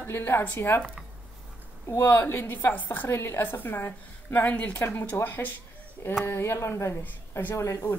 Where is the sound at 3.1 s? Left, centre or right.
Left.